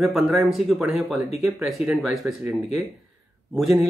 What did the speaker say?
मैं 15 MCQ पढ़े हैं पॉलिटी के, president vice president के। मुझे नहीं।